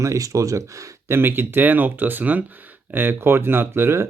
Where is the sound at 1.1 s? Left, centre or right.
Right.